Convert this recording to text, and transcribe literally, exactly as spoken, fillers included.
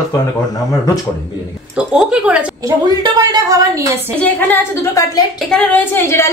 করে না, করে না, আমরা রোজ করে বিরিয়ানি। তো ও কি করেছে, এসব উল্টো পাল্টা খাবার নিয়ে এসেছে। এই যে এখানে আছে দুটো কাটলেট, এখানে রয়েছে এই যে।